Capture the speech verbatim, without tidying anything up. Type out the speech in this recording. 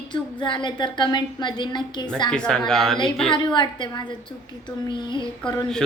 चूक झाले तर कमेंट मध्ये नक्की सांगा नक्की सांगा, मला. लई आम्ही ते- भारी वाटते माझं चुकी तुम्ही हे करून.